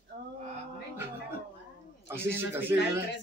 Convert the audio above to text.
Oh. Así, así, ¿verdad?